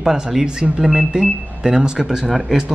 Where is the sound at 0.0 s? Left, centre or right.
Centre.